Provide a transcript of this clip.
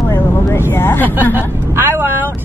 A little bit, yeah. I won't.